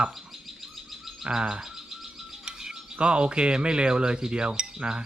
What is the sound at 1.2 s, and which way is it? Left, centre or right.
Bird, centre.